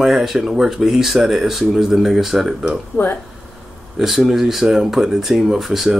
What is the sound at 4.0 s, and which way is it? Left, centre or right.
Speech, centre.